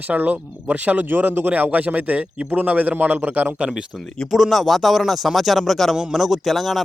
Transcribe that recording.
రాష్ట్రాల్లో వర్షాలు జోరందుకునే అవకాశం అయితే ఇప్పుడున్న వెదర్ మోడల్ ప్రకారం కనిపిస్తుంది. ఇప్పుడున్న వాతావరణ సమాచారం ప్రకారం మనకు తెలంగాణ